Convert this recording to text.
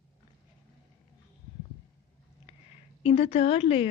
In the third layer,